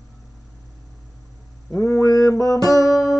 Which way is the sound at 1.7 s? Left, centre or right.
Left.